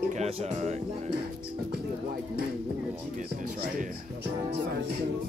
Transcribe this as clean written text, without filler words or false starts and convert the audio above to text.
Cash, all right. I'm gonna get this right here.